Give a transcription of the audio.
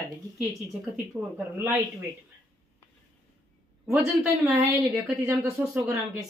देखिए के चीज है, कति प्योर गर्म लाइट वेट में, वजन तो इनमें है नहीं बे, कति जम तो 100-100 ग्राम के।